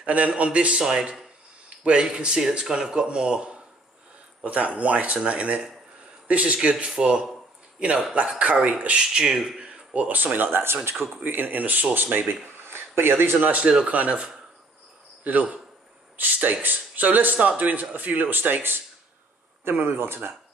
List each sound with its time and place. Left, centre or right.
0.0 s speech: right
9.0 s speech: centre
9.6 s speech: right
11.2 s speech: right
13.8 s speech: right
15.2 s speech: right